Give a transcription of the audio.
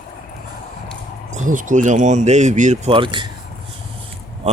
Koskocaman dev bir park.